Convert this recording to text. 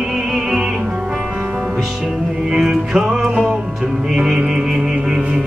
Wishing you'd come home to me.